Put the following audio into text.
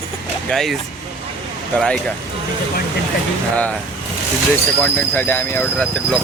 Guys, तर ऐका, हा सिद्धेशच्या कॉन्टेंटसाठी आम्ही एवढं रात्री ब्लॉग.